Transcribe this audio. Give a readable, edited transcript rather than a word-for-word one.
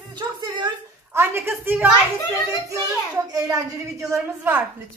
Sizi çok seviyoruz. Anne Kız TV ailesine bekliyoruz. Çok eğlenceli videolarımız var. Lütfen.